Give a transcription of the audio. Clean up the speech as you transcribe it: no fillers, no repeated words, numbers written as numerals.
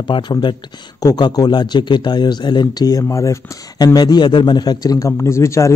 Apart from that, Coca-Cola, JK Tires, L&T, MRF, and many other manufacturing companies which are